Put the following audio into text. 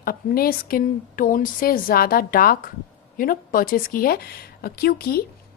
अपने skin tone से ज़्यादा डार्क purchase की है, क्योंकि।